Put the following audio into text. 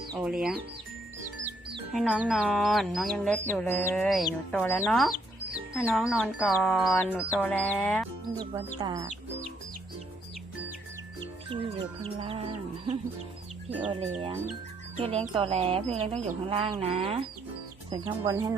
โอเลี้ยง ให้น้องนอน น้องยังเล็กอยู่เลย หนูโตแล้วเนาะ ให้น้องนอนก่อน หนูโตแล้วอยู่บนตาก พี่อยู่ข้างล่าง พี่โอเลี้ยง พี่เลี้ยงโตแล้ว พี่เลี้ยงต้องอยู่ข้างล่างนะ ส่วนข้างบนให้